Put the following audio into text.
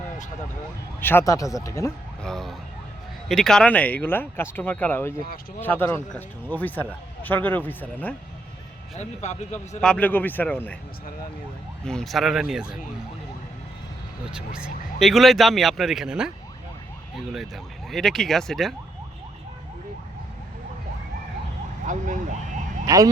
7-8 হাজার। 7-8 হাজার টাকা না? ও। এটি কারা নেয় এগুলা? কাস্টমার কারা? ওই যে সাধারণ কাস্টমার, অফিসাররা, সরকারি অফিসাররা না? এমনি public officer. Public অফিসাররাও নেয়। স্যাররা নিয়ে যায়। স্যারেরা নিয়ে যায়। বুঝতে পারছি। এগুলাই দামি আপনার এখানে না? এগুলাই দামি। এটা কি গাছ এটা? আলমেন্ডা।